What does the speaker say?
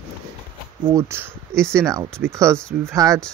would hasten out, because we've had